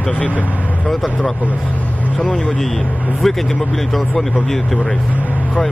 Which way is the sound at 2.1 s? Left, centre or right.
Left.